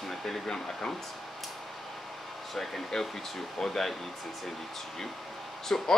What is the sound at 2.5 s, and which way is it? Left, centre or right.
Speech, centre.